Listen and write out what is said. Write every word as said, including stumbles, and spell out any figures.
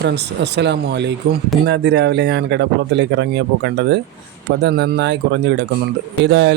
Friends, അസ്സലാമു അലൈക്കും. ഇന്ന് അതിരാവിലെ ഞാൻ കടപ്പുറത്തിലേക്ക് ഇറങ്ങിയപ്പോൾ കണ്ടത് പത നന്നായി കുറഞ്ഞു കിടക്കുന്നുണ്ട്. ഏതായാലും.